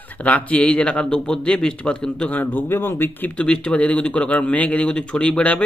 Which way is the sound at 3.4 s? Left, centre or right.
Centre.